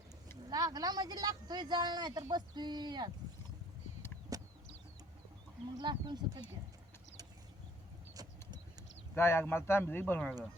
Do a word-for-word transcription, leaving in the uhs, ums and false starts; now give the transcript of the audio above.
लागला म्हणजे लागतोय जाळ, नाही तर बसतोय आज. मग लाटून सकत द्या. काय अगं, मला तांबे भरून.